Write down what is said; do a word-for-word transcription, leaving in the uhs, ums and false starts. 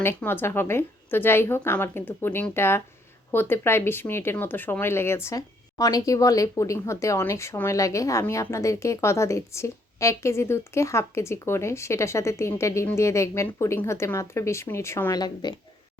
অনেক মজা হবে। তো যাই হোক, আমার কিন্তু পুডিংটা হতে প্রায় বিশ মিনিটের মতো সময় লেগেছে। অনেকেই বলে পুডিং হতে অনেক সময় লাগে, আমি আপনাদেরকে কথা দিচ্ছি, এক কেজি দুধকে হাফ কেজি করে সেটার সাথে তিনটা ডিম দিয়ে দেখবেন পুডিং হতে মাত্র বিশ মিনিট সময় লাগবে।